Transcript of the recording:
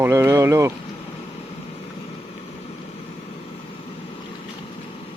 เร็วเร็วเร็ว